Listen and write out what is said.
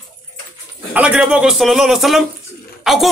Ala kira ko sallallahu alaihi wasallam, a ko.